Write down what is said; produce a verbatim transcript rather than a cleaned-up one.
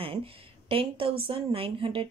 And ten thousand nine hundred.